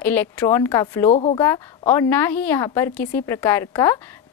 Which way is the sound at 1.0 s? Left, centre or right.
Left.